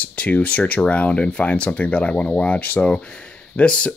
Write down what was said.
To search around and find something that I want to watch. So this